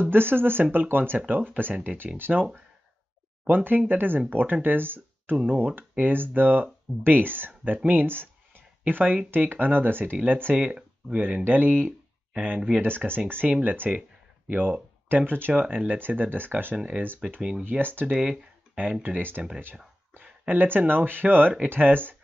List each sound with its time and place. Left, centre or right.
0.0 s speech: right
3.4 s speech: right
8.1 s a sound: right
9.3 s speech: right
10.5 s speech: right
12.8 s speech: right
13.5 s speech: right
15.7 s speech: right
16.7 s speech: right
17.6 s speech: right
18.0 s speech: centre
20.4 s speech: right